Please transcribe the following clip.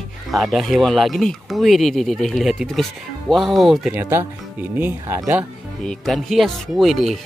Ada hewan lagi nih. Wih, lihat itu guys. Wow, ternyata ini ada ikan hias. Wih,